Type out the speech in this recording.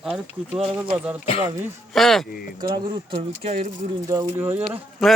Ar Kutubalongor bazarottu lami. Hé. Ekkán gori uttor mikká aiyóre Gurinda buli hoiyóre. Hé.